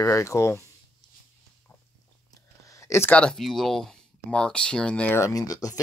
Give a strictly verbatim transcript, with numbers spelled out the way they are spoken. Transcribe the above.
Very cool. It's got a few little marks here and there. I mean, the, the